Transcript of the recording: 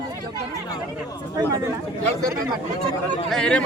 ಜವಾಬ್ದಾರಿ.